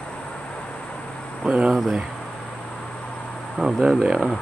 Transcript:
Where are they? Oh, there they are.